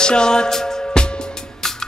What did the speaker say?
Short.